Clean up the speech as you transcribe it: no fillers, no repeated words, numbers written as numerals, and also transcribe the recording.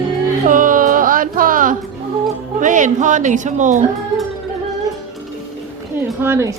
โอ้อ้อนพ่อ ไม่เห็นพ่อ1 ชั่วโมง ไม่เห็นพ่อหนึ่ง